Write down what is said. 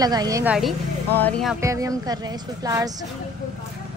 लगाई है गाड़ी और यहाँ पे अभी हम कर रहे हैं इस पर फ्लावर्स।